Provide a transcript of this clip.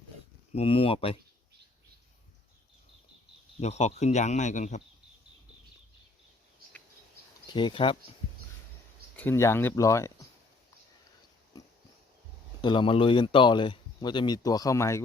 มั่วๆไป เดี๋ยวขอขึ้นยางใหม่ก่อนครับ โอเคครับ ขึ้นยางเรียบร้อย เดี๋ยวเรามาลุยกันต่อเลย ว่าจะมีตัวเข้ามาอีก